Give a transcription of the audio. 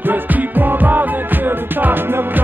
Just keep on rising to the top, never.